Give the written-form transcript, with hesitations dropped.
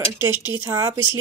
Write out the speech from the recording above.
Tasty था। पिछली।